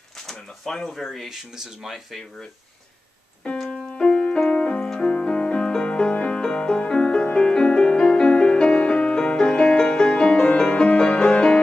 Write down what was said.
And then the final variation, this is my favorite.